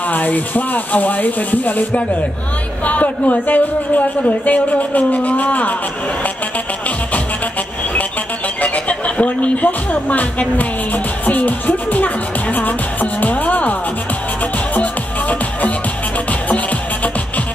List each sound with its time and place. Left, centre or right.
0.1 s speech: left
8.5 s speech: left
11.2 s speech: left
12.5 s music: left
14.8 s music: left